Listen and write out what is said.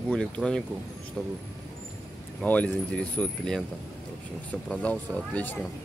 Электронику, чтобы мало ли заинтересует клиента. В общем, все продал, все отлично.